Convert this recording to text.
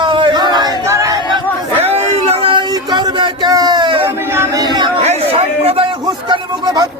এই লড়াই করবে কে? এই সাম্প্রদায়িক উস্কানিমূলক।